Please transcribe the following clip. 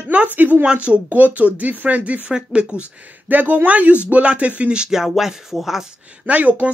Not even want to go to different different kpekus. They go wan use gbola take finish their wife for house. Now you come.